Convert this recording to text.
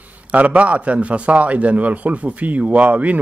أربعة فصاعدا والخلف في واو.